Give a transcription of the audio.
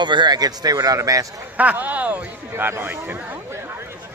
Over here, I can stay without a mask. Oh, you can do I'm only kidding. Okay.